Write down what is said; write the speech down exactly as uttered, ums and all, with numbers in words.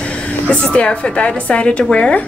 This is the outfit that I decided to wear.